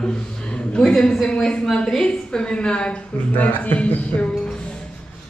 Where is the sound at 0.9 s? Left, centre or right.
Centre.